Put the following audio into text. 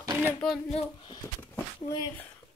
In a bundle with.